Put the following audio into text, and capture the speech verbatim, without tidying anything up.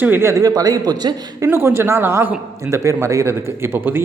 கொச்சுவேலி அதுவே பழகி போச்சு. இன்னும் கொஞ்ச நாள் ஆகும் இந்த பேர் மறைகிறதுக்கு. இப்போ புதிய.